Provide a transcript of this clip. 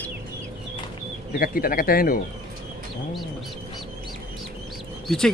Dia kaki tak nak kacau yang tu. Oh. Picit.